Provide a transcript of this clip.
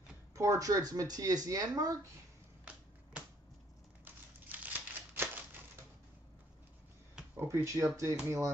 Portraits, Mattias Janmark. OPC Update, Milan.